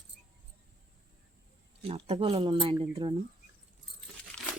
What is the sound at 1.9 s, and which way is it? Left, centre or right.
Speech, right.